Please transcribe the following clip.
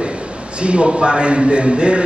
Sino para entender.